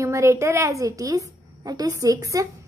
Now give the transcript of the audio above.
Numerator as it is, that is 6.